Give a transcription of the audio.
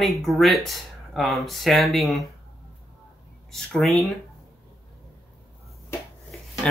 Grit sanding screen. And